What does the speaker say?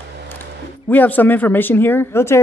We have some information here. Military